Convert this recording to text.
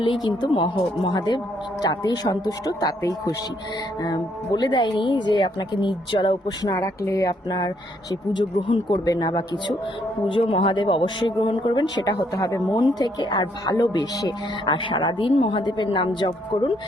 কিন্তু মহাদেব তাতেই সন্তুষ্ট, তাতেই খুশি। বলে দেয়নি যে আপনাকে নির্জলা উপোস না রাখলে আপনার সেই পুজো গ্রহণ করবে না বা কিছু। পুজো মহাদেব অবশ্যই গ্রহণ করবেন, সেটা হতে হবে মন থেকে আর ভালোবেসে। আর সারাদিন মহাদেবের নাম জপ করুন।